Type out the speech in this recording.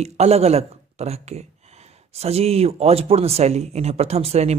अलग अलग तरह के सजीव ओजपूर्ण शैली इन्हें प्रथम श्रेणी।